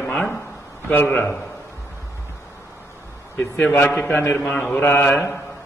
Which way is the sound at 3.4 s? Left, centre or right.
Left.